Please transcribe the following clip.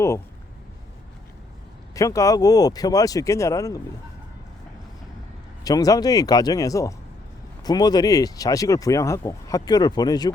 평가하고 폄하할 수 있겠냐라는 겁니다. 정상적인 가정에서 부모들이 자식을 부양하고 학교를 보내주고.